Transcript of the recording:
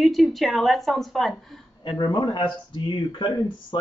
YouTube channel. That sounds fun. And Ramona asks, do you cut it into